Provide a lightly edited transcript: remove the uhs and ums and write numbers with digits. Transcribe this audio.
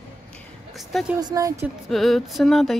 Кстати, вы знаете, цена-то